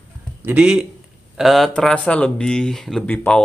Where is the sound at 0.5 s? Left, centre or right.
Right.